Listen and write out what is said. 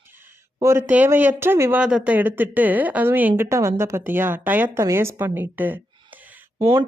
ஒரு தேவையற்ற விவாதத்தை எடுத்துட்டு, அதுவும் என்கிட்ட வந்த பத்தியா, டயத்தை வேஸ்ட் பண்ணிட்டு. உன்.